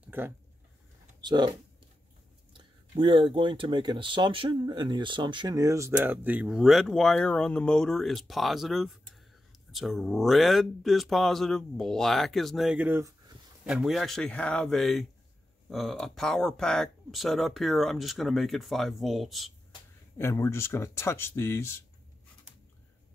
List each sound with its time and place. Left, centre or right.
0.0 s a sound: centre
1.2 s speech: centre
2.5 s speech: right; by 19.5 s centre
20.2 s speech: centre